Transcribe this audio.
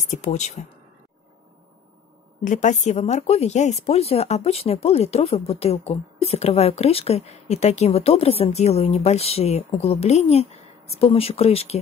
Почвы. Для посева моркови я использую обычную пол-литровую бутылку. Закрываю крышкой и таким вот образом делаю небольшие углубления с помощью крышки.